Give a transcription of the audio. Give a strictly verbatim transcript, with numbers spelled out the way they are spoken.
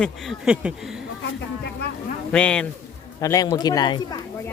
บ่คำกันจักว่าเนาะ แมนตอนแรกบ่กินหลาย สิบบาทบ่.